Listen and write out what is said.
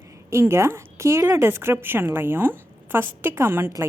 இங்கே கீழே டிஸ்கிரிப்ஷன்லையும் ஃபஸ்ட்டு கமெண்ட்லையும்.